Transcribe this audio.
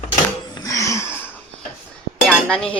या अण्णाने हे.